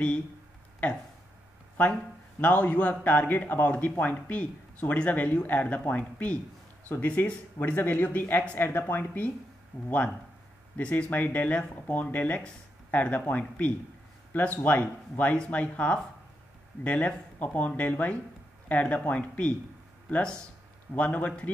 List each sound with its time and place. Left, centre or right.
2.4 s speech: left